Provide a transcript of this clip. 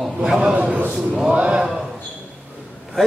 محمد رسول الله.